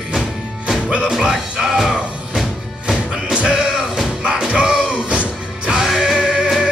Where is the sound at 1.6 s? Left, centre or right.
Centre; by 5.7 s right.